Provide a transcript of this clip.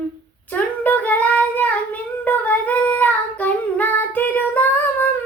ചുണ്ടുകളാൽ ഞാൻ മിണ്ടുവതെല്ലാം കണ്ണാ തിരുനാമം.